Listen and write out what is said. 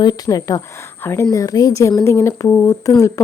പോയിട്ടുണ്ട് കേട്ടോ. അവിടെ നിറയെ ജമന്തി ഇങ്ങനെ പൂത്ത് നിൽപ്പുണ്ട്.